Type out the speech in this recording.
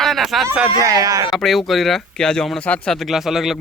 સાત સાત થયા યાર. આપણે એવું કરી રહ્યા કે આજે હમણાં સાત સાત ગ્લાસ અલગ અલગ.